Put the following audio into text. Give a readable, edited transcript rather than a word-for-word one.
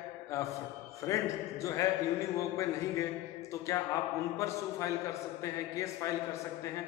Friend जो है evening walk पे नहीं गए, तो क्या आप उन पर सू फाइल कर सकते हैं, केस फाइल कर सकते हैं?